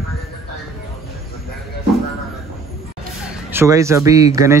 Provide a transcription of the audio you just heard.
So guys अभी गणेश।